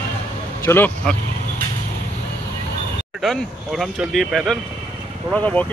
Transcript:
चलो डन, और हम चल दिए पैदल, थोड़ा सा वॉकिंग।